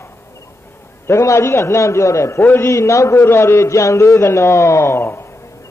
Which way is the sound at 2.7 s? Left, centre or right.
Left.